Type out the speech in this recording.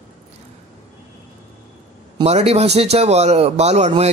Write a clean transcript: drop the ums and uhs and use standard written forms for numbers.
मराठी भाषेच्या बालवाङ्मयाच्या.